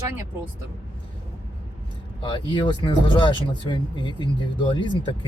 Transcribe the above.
Простору. І ось, незважаючи на цю індивідуалізм такий.